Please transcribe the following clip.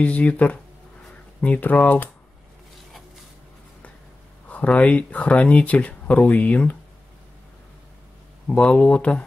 Инквизитор, нейтрал. Хранитель руин, болото.